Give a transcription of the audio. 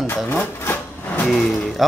¿No? Y